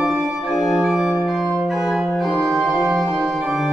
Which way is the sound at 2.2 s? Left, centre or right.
Centre.